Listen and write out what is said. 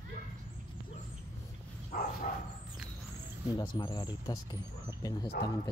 Y las margaritas que apenas están empezando.